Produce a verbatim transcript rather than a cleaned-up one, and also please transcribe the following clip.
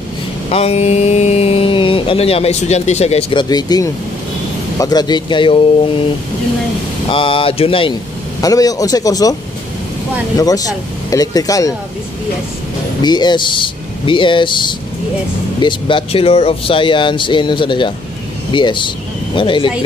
Ang ano niya, may estudyante siya guys, graduating. Pag-graduate ngayong June nine. Ah, June nine. Ano ba yung unsay kurso? Kuan, Ano course? Electrical. Uh, B S. B S B S B S. B S Bachelor of Science in ano na siya? B S. Ano electrical?